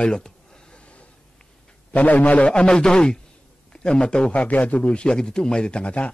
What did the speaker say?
ʻi loto. Pea na ui mai leva, ʻaumai te tohi. ʻE matou hake atu Lusia ki te tuʻu mai te tagata.